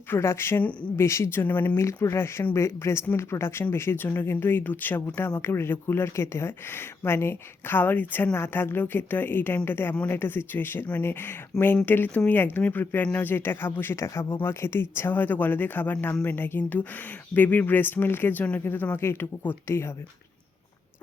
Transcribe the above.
Production বেশির জন্য, মানে milk production, breast milk production বেশির জন্য কিন্তু এই দুধ সাবুটা আমাকে রেগুলার খেতে হয়। মানে খাওয়ার ইচ্ছা না থাকলেও খেতে হয়। এই টাইমটাতে এমন একটা সিচুয়েশান, মানে মেন্টালি তুমি একদমই প্রিপেয়ার নাও যে এটা খাবো সেটা খাবো, বা খেতে ইচ্ছা হয়তো গলা দিয়ে খাবার নামবে না, কিন্তু বেবির ব্রেস্ট মিল্কের জন্য কিন্তু তোমাকে এটুকু করতেই হবে।